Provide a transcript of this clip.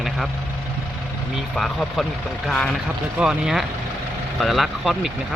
นะครับ มีฝาครอบ Cosmic ตรงกลางนะครับ แล้วก็นี่ฮะ สัญลักษณ์ Cosmic นะครับ